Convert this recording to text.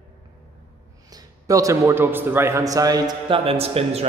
Built-in wardrobes to the right hand side, that then spins